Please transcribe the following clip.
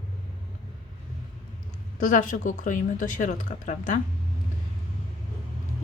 To zawsze go kroimy do środka, prawda?